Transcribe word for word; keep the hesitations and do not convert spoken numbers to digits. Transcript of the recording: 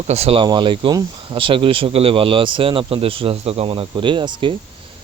আসসালামু আলাইকুম। আশা করি সকলে ভালো আছেন। আপনাদের সুস্বাস্থ্য কামনা করে আজকে।